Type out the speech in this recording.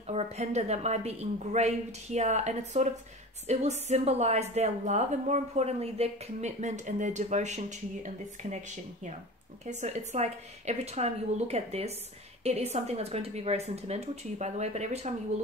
or a pendant that might be engraved here, and it will symbolize their love and, more importantly, their commitment and their devotion to you and this connection here. Okay, so it's like every time you will look at this, it is something that's going to be very sentimental to you, by the way, but every time you will